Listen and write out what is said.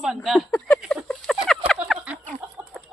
Banda.